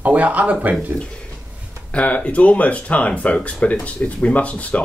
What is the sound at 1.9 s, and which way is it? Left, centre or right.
Speech, centre.